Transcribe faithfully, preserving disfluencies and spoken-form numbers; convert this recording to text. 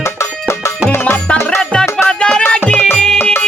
মাতাল রে যাক বাজারে।